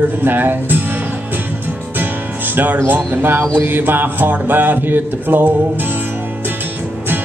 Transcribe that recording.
Tonight. Started walking my way, my heart about hit the floor.